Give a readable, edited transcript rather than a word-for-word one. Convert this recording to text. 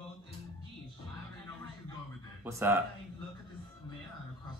What's that?